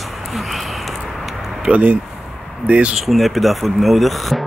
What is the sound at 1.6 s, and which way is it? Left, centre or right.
Speech, right.